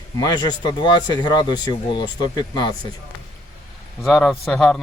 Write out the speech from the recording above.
Майже 120 градусів було, 115. Зараз все гарно.